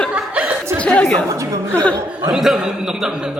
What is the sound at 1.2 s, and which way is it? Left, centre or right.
Speech, right.